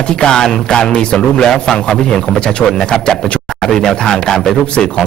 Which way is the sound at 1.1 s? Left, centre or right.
Centre.